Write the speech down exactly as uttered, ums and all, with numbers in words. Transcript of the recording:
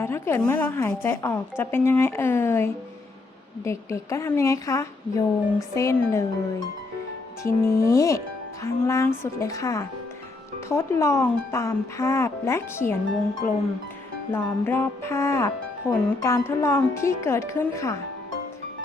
ถ้าเกิดเมื่อเราหายใจออกจะเป็นยังไงเอ่ย เด็กๆก็ทำยังไงคะ โยงเส้นเลย ทีนี้ข้างล่างสุดเลยค่ะ ทดลองตามภาพและเขียนวงกลม ล้อมรอบภาพ ผลการทดลองที่เกิดขึ้นค่ะ